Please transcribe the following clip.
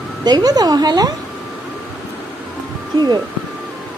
দেখবে তো মহালয়া? কি গো?